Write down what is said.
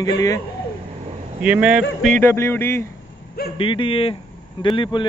के लिए। ये मैं PWD DDA Delhi police.